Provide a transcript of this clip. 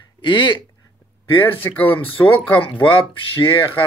И персиковым соком вообще.